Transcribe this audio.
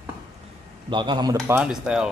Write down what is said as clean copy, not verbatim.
Belakang sama depan di setel.